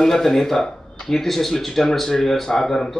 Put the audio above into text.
దివంగత నేత కీర్తిశేషులు చిట్టెం నర్సిరెడ్డి గారి సహకారంతో.